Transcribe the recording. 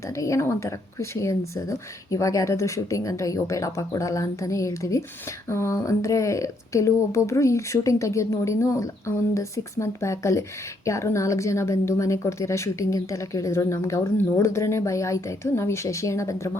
ಅಂತಂದರೆ ಏನೋ ಒಂಥರ ಖುಷಿ ಅನ್ಸೋದು. ಇವಾಗ ಯಾರಾದರೂ ಶೂಟಿಂಗ್ ಅಂದರೆ ಅಯ್ಯೋ ಬೇಡಪ್ಪ ಕೊಡಲ್ಲ ಅಂತಲೇ ಹೇಳ್ತೀವಿ. ಅಂದರೆ ಕೆಲವು ಒಬ್ಬೊಬ್ಬರು ಈ ಶೂಟಿಂಗ್ ತೆಗಿಯೋದು ನೋಡಿನೂ ಒಂದು 6 ಮಂತ್ ಬ್ಯಾಕಲ್ಲಿ ಯಾರೋ 4 ಜನ ಬಂದು ಮನೆ ಕೊಡ್ತೀರಾ ಶೂಟಿಂಗ್ ಅಂತೆಲ್ಲ ಕೇಳಿದರು. ನಮ್ಗೆ ಅವ್ರನ್ನ ನೋಡಿದ್ರೇ ಭಯ ಆಯ್ತಾಯಿತ್ತು. ನಾವು ಈ ಶಶಿ ಅಣ್ಣ ಬಂದರೆ.